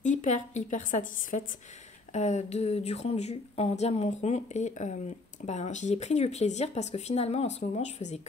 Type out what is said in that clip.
Hyper, hyper satisfaite du rendu en diamant rond et j'y ai pris du plaisir parce que finalement en ce moment je faisais